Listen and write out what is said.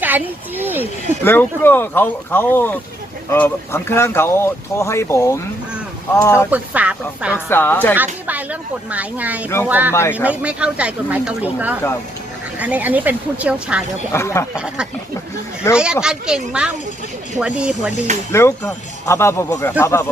아니지. แล้วก็เขาบางครั้งเขาโทรให้ผม โทรปรึกษาปรึกษา ปรึกษา อธิบายเรื่องกฎหมายไง เพราะว่าอันนี้ไม่เข้าใจกฎหมายเกาหลีก็ ครับ อันนี้เป็นผู้เชี่ยวชาญเดี๋ยวไปอัยการ แล้วก็ อัยการเก่งมาก หัวดีหัวดี แล้วก็바바바바 바바바.